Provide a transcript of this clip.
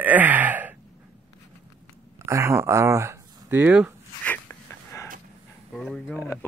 I don't, do you? Where are we going?